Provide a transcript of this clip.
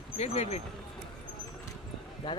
Wait wait wait.